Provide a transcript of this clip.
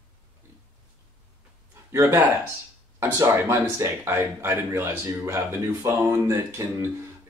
You're a badass. I'm sorry, my mistake. I didn't realize you have the new phone that can